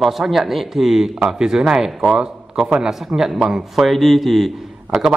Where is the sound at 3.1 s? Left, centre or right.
Right.